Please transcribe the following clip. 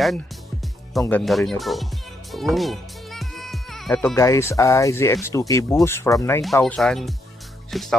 Yan. Ito, ang ganda rin ito. Ooh. Ito guys ay ZX2K Boost from 9,000, 6,000.